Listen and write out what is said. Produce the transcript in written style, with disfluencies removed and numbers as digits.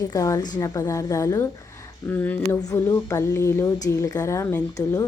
కావాల్సిన పదార్థాలు నువ్వులు, పల్లీలు, జీలకర్ర, మెంతులు.